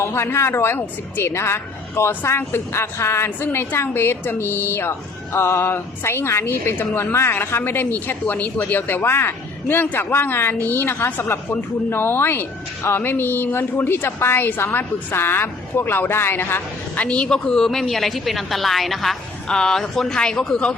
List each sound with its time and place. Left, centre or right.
0.0 s speech: left; by 20.7 s centre